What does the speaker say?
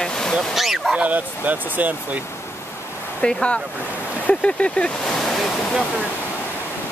Yep. Oh, yeah, that's a sand flea. They hop. Jumpers.